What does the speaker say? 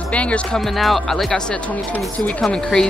Bangers coming out. Like I said, 2022, we coming crazy.